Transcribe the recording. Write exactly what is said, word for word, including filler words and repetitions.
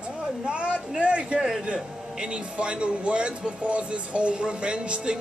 I'm not naked! Any final words before this whole revenge thing?